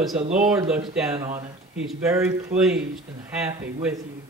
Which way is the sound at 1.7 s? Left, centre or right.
Centre.